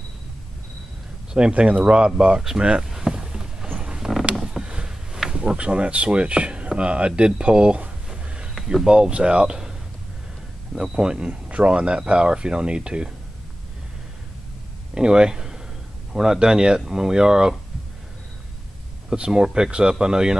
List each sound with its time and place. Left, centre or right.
1.5 s speech: right
2.9 s vehicle: centre
3.8 s a sound: right
5.6 s speech: right
15.0 s speech: right
19.1 s speech: right